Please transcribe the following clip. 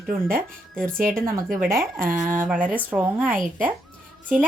ഉണ്ട്. തീർച്ചയായിട്ടും നമുക്കിവിടെ വളരെ സ്ട്രോങ് ആയിട്ട് ചില